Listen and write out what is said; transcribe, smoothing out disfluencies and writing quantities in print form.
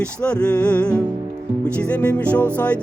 Bakışlarım bu çizememiş olsaydım.